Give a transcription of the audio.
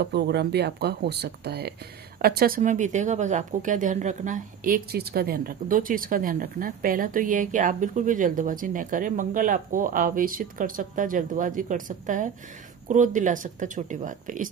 Programme भी आपका हो सकता है। अच्छा समय बीतेगा। बस आपको क्या ध्यान रखना है, एक चीज़ का ध्यान रख, दो चीज़ का ध्यान रखना है। पहला तो यह है कि आप बिल्कुल भी जल्दबाजी न करें। मंगल आपको आवेशित कर सकता है, जल्दबाजी कर सकता है, क्रोध दिला सकता है छोटी बात पे। इस